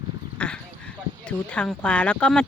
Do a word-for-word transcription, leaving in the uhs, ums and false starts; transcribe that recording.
อ่ะ ถูทางขวาแล้วก็มา